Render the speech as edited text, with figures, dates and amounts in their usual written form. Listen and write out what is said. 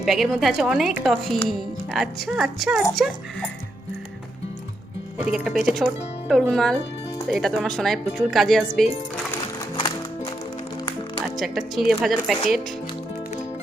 ব্যাগের মধ্যে আছে অনেক টফি। আচ্ছা আচ্ছা আচ্ছা, এদিকে একটা পেয়েছে ছোট্ট রুমাল, তো এটা তো আমার সোনায় প্রচুর কাজে আসবে। আচ্ছা, একটা চিঁড়ে ভাজার প্যাকেট।